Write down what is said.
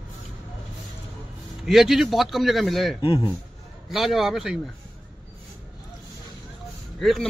ये चीज बहुत कम जगह मिले, लाजवाब है सही में, एक।